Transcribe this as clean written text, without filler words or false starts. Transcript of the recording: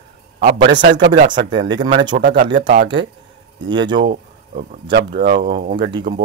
आप बड़े साइज़ का भी रख सकते हैं, लेकिन मैंने छोटा कर लिया ताकि ये जो जब होंगे डीकम्पोज।